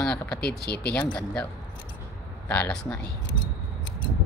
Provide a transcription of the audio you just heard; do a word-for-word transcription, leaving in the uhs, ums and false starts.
Mga kapatid, city yan, ganda oh. Talas nga eh.